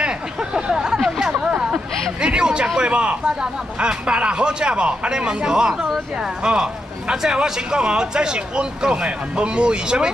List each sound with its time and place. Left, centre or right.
0.0 s vehicle: centre
1.4 s a sound: centre
2.2 s a man's voice: centre